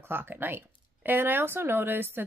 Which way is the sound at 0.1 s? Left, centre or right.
Right.